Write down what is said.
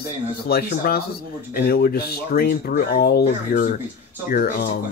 selection process, and it would just stream through all of your